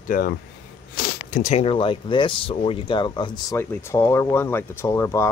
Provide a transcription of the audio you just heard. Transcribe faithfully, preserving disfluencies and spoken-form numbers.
um, container like this, or you got a slightly taller one, like the taller bottle.